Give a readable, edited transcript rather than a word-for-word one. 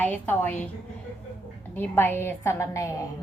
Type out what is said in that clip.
ซอย อันนี้ใบสะระแหน่